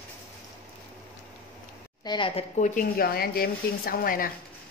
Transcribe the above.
Đây là thịt cua chiên giòn anh chị em, chiên xong rồi nè.